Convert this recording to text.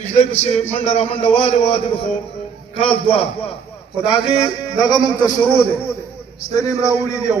بجلۍ پسې منډه را منډه والې واده، خو کال دوه، خو د هغې دغه مونږ ته شروع دی، ستنې هم راوړي دي.